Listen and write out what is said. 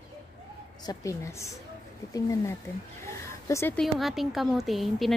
Sa Pinas. Titingnan natin. Tapos ito yung ating kamote, yung